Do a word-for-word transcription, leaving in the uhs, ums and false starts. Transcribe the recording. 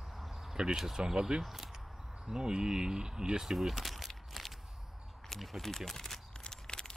количеством воды. Ну и если вы не хотите.